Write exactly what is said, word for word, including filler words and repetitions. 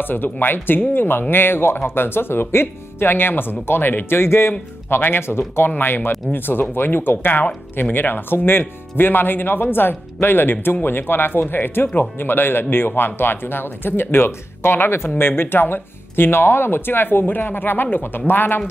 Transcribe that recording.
Sử dụng máy chính nhưng mà nghe gọi hoặc tần suất sử dụng ít. Chứ anh em mà sử dụng con này để chơi game hoặc anh em sử dụng con này mà sử dụng với nhu cầu cao ấy, thì mình nghĩ rằng là không nên. Viền màn hình thì nó vẫn dày, đây là điểm chung của những con iPhone thế hệ trước rồi, nhưng mà đây là điều hoàn toàn chúng ta có thể chấp nhận được. Còn nói về phần mềm bên trong ấy, thì nó là một chiếc iPhone mới ra, ra mắt được khoảng tầm ba năm.